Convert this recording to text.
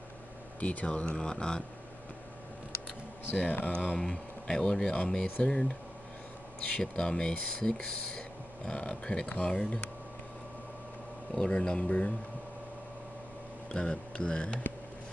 Details and whatnot. So yeah, I ordered it on May 3rd, shipped on May 6th, credit card, order number, blah blah blah.